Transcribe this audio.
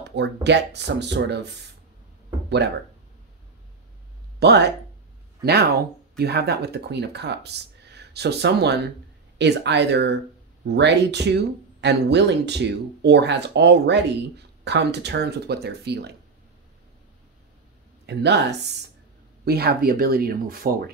Or get some sort of whatever. But now you have that with the Queen of Cups. So someone is either ready to and willing to, or has already come to terms with what they're feeling. And thus, we have the ability to move forward.